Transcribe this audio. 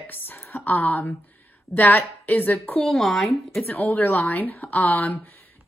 That is a cool line. It's an older line.